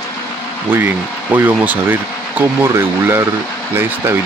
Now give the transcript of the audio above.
Muy bien, hoy vamos a ver cómo regular la estabilidad.